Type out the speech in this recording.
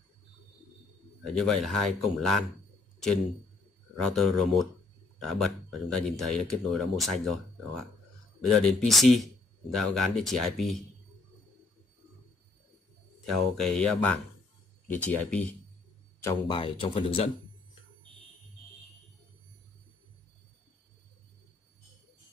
Đấy, như vậy là hai cổng LAN trên router R1 đã bật và chúng ta nhìn thấy là kết nối đã màu xanh rồi, đúng không ạ? Bây giờ đến PC, chúng ta có gán địa chỉ IP theo cái bảng địa chỉ IP trong phần hướng dẫn.